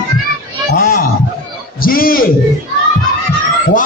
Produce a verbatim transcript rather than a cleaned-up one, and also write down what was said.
Ah, G.